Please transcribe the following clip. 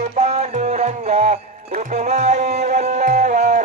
Panduranga Rukhmai Vallabha.